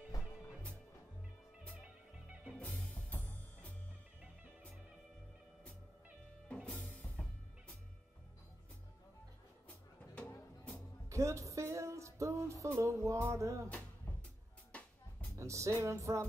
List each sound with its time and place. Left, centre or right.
2.1 s music: centre
2.5 s music: centre
2.9 s music: left
6.5 s music: centre
10.1 s music: left
11.1 s music: right
15.3 s music: right